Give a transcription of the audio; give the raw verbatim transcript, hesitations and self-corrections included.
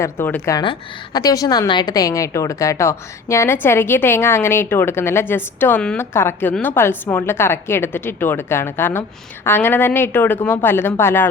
ചേർത്ത് കൊടുക്കുകയാണ്. അത്യാവശ്യം നന്നായിട്ട് തേങ്ങ ഇട്ട് കൊടുക്കുക കേട്ടോ. ഞാൻ ചിരകിയ തേങ്ങ അങ്ങനെ ഇട്ട് കൊടുക്കുന്നില്ല, ജസ്റ്റ് ഒന്ന് കറക്കി, ഒന്ന് പൾസ് മോഡിൽ കറക്കി എടുത്തിട്ട് ഇട്ട് കൊടുക്കുകയാണ്. കാരണം അങ്ങനെ തന്നെ ഇട്ട് കൊടുക്കുമ്പോൾ പലതും പല.